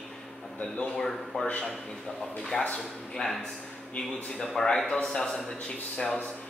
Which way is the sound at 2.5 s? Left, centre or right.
Left.